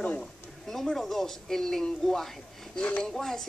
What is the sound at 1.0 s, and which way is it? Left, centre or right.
Speech, centre.